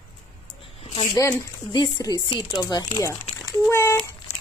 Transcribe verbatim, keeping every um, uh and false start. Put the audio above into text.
And then this receipt over here, where?